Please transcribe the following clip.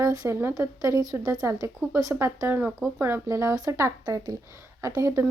असेल ना तर तरीसुद्धा चालते, खूप असं पातळ नको, पण आपल्याला असं टाकता येतील. आता हे तुम्ही.